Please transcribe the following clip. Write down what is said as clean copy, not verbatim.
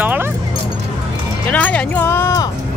Đó đó. Cho nó hay nhỏ.